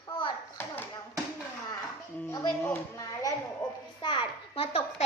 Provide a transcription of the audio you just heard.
ทอดขนมรังผึ้งมาแล้วไปอบมาแล้วหนูอบพิซซ่ามาตกแต่ง